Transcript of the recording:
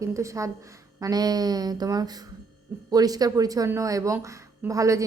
কিন্তু স্বাদ মানে তোমার পরিষ্কার পরিচ্ছন্ন এবং ভালো।